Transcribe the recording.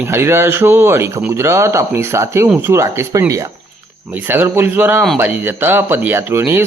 નિહાળી રહ્યા છો અડીખમ ગુજરાત, આપની સાથે હું છું રાકેશ પંડ્યા. મહીસાગર પોલીસ દ્વારા અંબાજી જતા પદયાત્રીઓની